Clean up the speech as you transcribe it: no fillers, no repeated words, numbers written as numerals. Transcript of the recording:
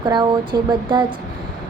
છોકરાઓ છે બધા જ.